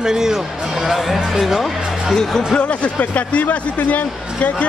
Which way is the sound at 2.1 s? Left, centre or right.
Centre.